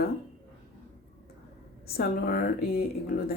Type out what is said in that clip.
সালোয়ার এগুলো।